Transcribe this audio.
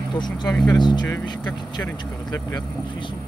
Точно това ми харесва, че виж как е черничка, братле, приятно. В смисъл,